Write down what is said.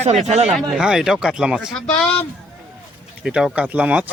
হ্যাঁ, এটাও কাতলা মাছ, এটাও কাতলা মাছ।